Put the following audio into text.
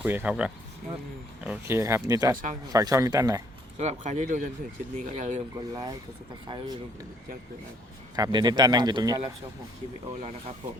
คุยกับเขาก่อน โอเคครับนิตัน ช่อง ฝากช่องนิตันหน่อย สำหรับใครที่ดูจนถึงคลิปนี้ก็อย่าลืมกดไลค์กด subscribe อย่าลืมกดแจ้งเตือน ครับเดี๋ยวนิตันนั่งอยู่ตรงนี้ การรับชมของคลิปวิดีโอเรานะครับผม